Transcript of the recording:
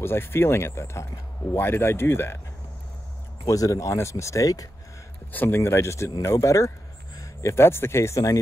Was I feeling at that time? Why did I do that? Was it an honest mistake? Something that I just didn't know better? If that's the case, then I need